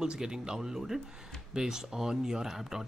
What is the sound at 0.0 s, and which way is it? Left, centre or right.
Speech, right.